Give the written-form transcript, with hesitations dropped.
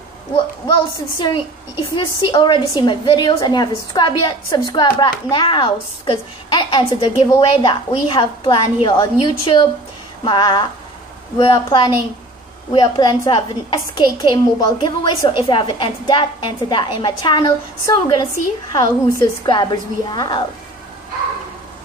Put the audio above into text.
Well, since if you already see my videos and you haven't subscribed yet, subscribe right now, and enter the giveaway that we have planned here on YouTube. We are planning to have an SKK mobile giveaway, so if you haven't entered that, enter that in my channel. So we're gonna see who subscribers we have.